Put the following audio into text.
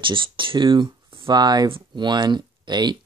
Which is 2, 5, 1, 8.